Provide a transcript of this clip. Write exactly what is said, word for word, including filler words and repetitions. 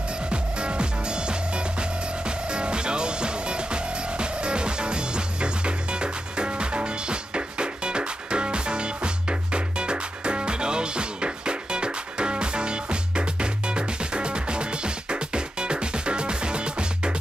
Genau so. Genau so.